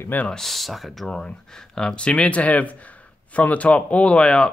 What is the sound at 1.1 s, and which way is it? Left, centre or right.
Speech, centre.